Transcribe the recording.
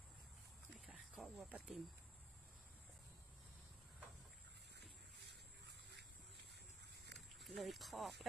นี่ค่ะคอกวัวป้าติ๋ม เลยคอก